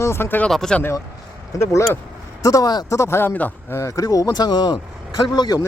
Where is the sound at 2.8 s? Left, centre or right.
Left.